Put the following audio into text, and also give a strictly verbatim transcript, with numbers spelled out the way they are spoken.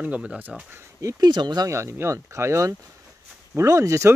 겁니다. 자, 잎이 정상이 아니면 과연, 물론 이제.